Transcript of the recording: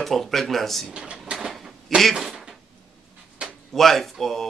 From pregnancy. If wife or